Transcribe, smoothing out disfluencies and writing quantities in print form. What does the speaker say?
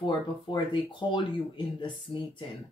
for before they call you in this meeting.